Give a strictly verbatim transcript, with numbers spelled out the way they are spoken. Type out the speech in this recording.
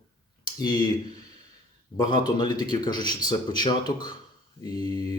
І багато аналітиків кажуть, що це початок. І